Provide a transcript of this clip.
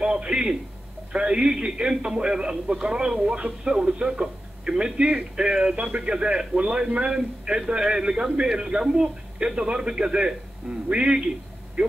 واضحين. فيجي انت بقرار واخد ثقة مدي ضربه جزاء، وال line man ادى اللي جنبه ادى ضربه جزاء، ويجي.